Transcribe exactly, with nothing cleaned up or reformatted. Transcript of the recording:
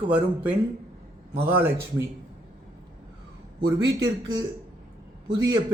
வரும் பெண் மகாலட்சுமி. ஒரு வீட்டிற்கு புதிய.